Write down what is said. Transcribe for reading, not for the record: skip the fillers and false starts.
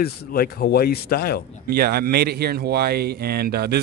It's like Hawaii style. Yeah, I made it here in Hawaii, and this